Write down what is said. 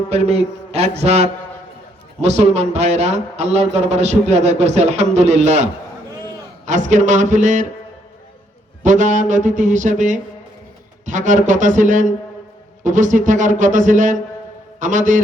প্রেমিক এক ঝাঁক মুসলমান ভাইয়েরা, আল্লাহর দরবারে শুকরিয়া আদায় করছে, আলহামদুলিল্লাহ। আজকের মাহফিলের প্রধান অতিথি হিসেবে থাকার কথা ছিলেন, উপস্থিত থাকার কথা ছিলেন আমাদের।